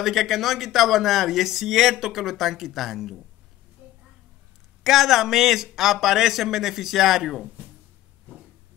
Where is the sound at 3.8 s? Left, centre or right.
Right.